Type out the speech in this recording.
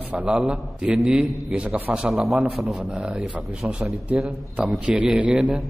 Valala, dia ny resaka fahasalamana, fanaovana évacuation sanitaire tamin'ny kere ireny.